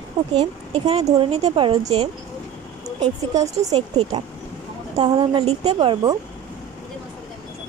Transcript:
ওকে, এখানে ধরে নিতে পারো যে x equals to sec theta, তাহলে আমরা লিখতে পারবো।